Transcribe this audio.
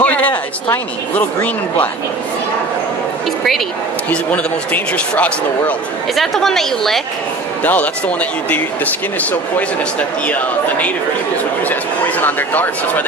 Oh yeah, it's tiny. Little green and black. He's pretty. He's one of the most dangerous frogs in the world. Is that the one that you lick? No, that's the one that the skin is so poisonous that the native peoples would use it as poison on their darts. That's why they